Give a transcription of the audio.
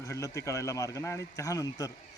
घडलं ते कळायला मार्ग नाही. आणि त्यानंतर